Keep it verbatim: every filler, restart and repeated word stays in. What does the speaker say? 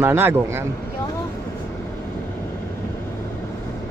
Den här gången. Ja.